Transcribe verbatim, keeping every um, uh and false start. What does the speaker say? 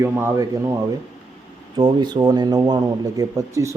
વિડીયોમાં આવે કે ન આવે. ચોવીસો ને નવ્વાણું એટલે કે પચીસો.